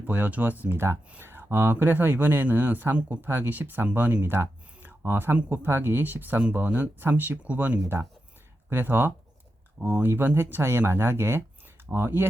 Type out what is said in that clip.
보여주었습니다. 그래서 이번에는 3 곱하기 13번입니다. 3 곱하기 13번은 39번입니다. 그래서 이번 회차에 만약에 이